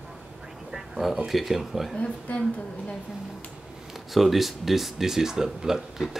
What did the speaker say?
Okay, can fine. We have 10 to 11 now. So this is the blood to